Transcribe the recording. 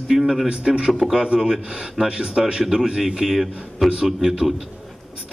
Співмірний з тим, що показували наші старші друзі, які є присутні тут.